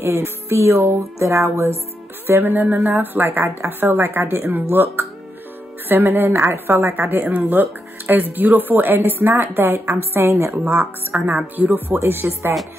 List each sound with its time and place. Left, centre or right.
0.0 s music: right
2.2 s a woman's voice: right
10.7 s a woman's voice: right
11.9 s a woman's voice: right